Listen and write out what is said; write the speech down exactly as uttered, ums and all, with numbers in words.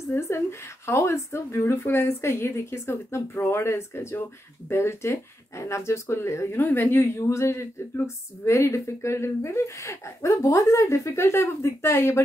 This and how is the beautiful. And इसका ये देखिए, इसका कितना ब्रॉड है इसका जो बेल्ट है। एंड आप जब इसको you know when you use it, it looks very difficult and very, मतलब बहुत ही ज़्यादा difficult type of दिखता है ये, बट।